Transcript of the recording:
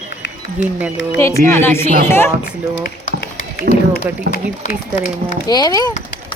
గిన్నెలు, బాక్సులు, ఏదో ఒకటి గిఫ్ట్ ఇస్తారేమో. ఏది?